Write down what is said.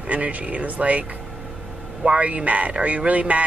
Energy. And it's like, why are you mad? Are you really mad?